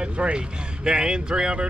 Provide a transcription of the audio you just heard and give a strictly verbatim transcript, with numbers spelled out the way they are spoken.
Three and three hundred.